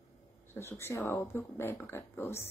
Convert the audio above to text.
Zvezvokushaiwa hope kudai pakati peusiku.